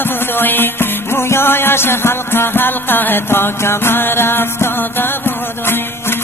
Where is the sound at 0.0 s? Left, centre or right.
Left.